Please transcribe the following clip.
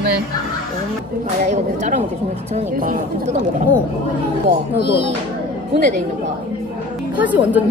네. 아, 야, 이거 그냥 잘라 먹기 존나 귀찮으니까 그냥 뜯어 먹어라. 어. 와, 이 분해돼 있는 거. 팥이 완전.